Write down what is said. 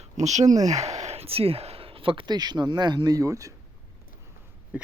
Машини ці фактично не гниють.